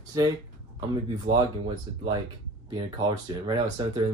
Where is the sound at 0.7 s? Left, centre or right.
Centre.